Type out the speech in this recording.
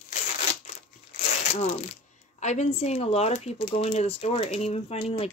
I've been seeing a lot of people going to the store and even finding like